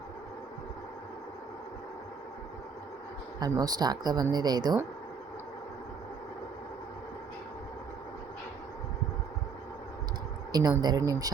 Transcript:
Almost ಆಗ್ತಾ ಬಂದಿದೆ ಇದು. ಇನ್ನೊಂದೆರಡು ನಿಮಿಷ.